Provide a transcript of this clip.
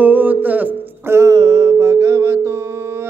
तस्स भगवतो.